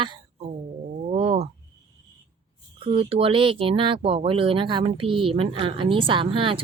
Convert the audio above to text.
โอ้ คือตัวเลขเนี่ยนาคบอกไว้เลยนะคะ มันพี่มันอ่ะอันนี้35